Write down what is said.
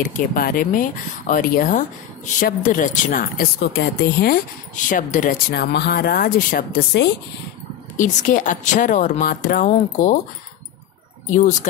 के बारे में। और यह शब्द रचना, इसको कहते हैं शब्द रचना। महाराज शब्द से इसके अक्षर और मात्राओं को यूज।